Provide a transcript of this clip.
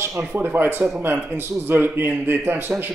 Unfortified settlement in Suzdal in the 10th century.